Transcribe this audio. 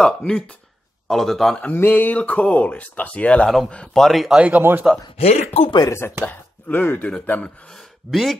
Ja nyt aloitetaan Mail Callista. Siellähän on pari aikamoista herkkupersettä löytynyt tämmönen. Big.